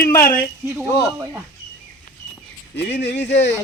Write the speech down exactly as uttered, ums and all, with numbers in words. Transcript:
મારે. જો. એવી ને એવી છે.